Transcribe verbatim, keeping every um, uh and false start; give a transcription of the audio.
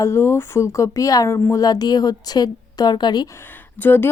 আলু, ফুলকপি আর মূলা দিয়ে হচ্ছে তরকারি। যদিও।